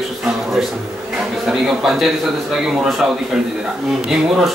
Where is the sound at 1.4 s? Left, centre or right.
Centre.